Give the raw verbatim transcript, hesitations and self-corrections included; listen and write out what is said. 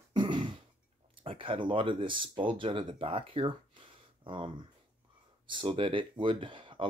I cut a lot of this bulge out of the back here, um, so that it would